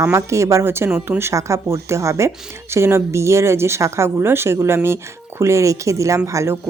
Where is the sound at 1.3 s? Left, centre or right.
Right.